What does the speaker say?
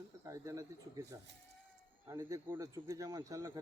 तर कायद्यानं ते चुकीचं आहे आणि ते कोण चुकीच्या माणसांना.